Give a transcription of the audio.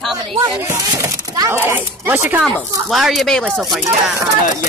Combination. Okay. What's your combos? What are your Beyblades so far? You got.